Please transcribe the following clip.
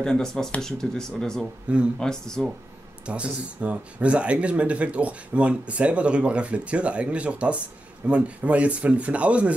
Dass was verschüttet ist oder so. Weißt du, so. Das ist, ja. Und das ist ja eigentlich im Endeffekt auch, wenn man selber darüber reflektiert, eigentlich auch das, wenn man jetzt von außen ist.